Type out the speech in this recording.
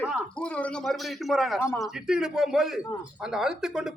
தூதுவருங்க மறுபடியும் இட்டு போறாங்க. இட்டுக்கிட்டு போகும்போது அந்த அழுத்து கொண்டு.